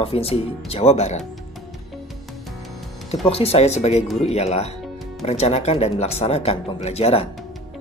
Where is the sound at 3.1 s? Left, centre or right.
Centre.